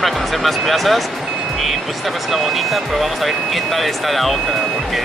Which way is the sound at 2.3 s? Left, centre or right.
Centre.